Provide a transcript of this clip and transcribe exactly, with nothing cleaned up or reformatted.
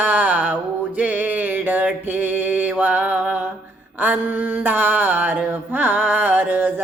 उजेड ठेवा, अंधार फार.